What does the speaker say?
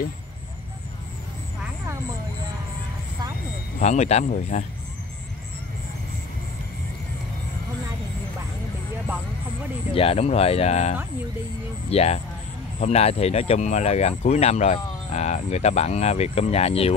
Khoảng 16 người. Khoảng 18 người ha. Hôm nay thì nhiều bạn bị bận không có đi được. Dạ đúng rồi. Có nhiêu đi nhiêu. Dạ. Hôm nay thì nói chung là gần cuối năm rồi, người ta bận việc cơm nhà nhiều.